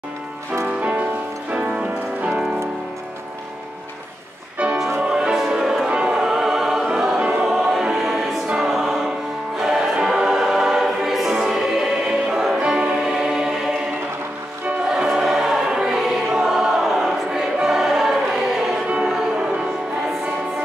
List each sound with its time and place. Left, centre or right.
0.7 s music: right
5.2 s music: centre
8.5 s choir: centre
14.9 s choir: centre